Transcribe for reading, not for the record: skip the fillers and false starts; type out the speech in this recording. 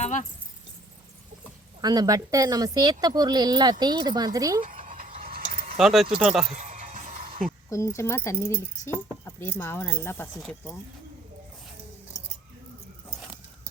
அந்த பட்டர் நம்ம சேர்த்த பொருள் எல்லாத்தையும் இது மாதிரி தாண்டா வச்சுட்டான்டா. கொஞ்சமாக தண்ணி தெளித்து அப்படியே மாவை நல்லா பசைஞ்சுப்போம்.